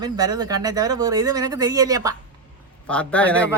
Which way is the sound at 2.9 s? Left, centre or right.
Centre.